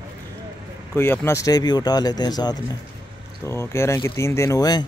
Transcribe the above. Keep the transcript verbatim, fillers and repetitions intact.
कोई अपना स्टे भी उठा लेते हैं साथ में। तो कह रहे हैं कि तीन दिन हुए।